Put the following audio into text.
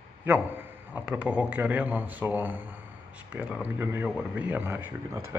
Ja, apropå hockeyarenan så spelar de junior-VM här 2013.